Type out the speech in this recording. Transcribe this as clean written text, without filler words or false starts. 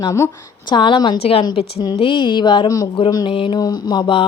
చాలా మంచిగా అనిపించింది. ఈ వారం ముగ్గురం, నేను, మా బావ.